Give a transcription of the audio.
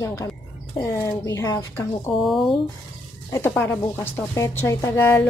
And we have kangkong. Ito para bukas to. Pechay Tagalog.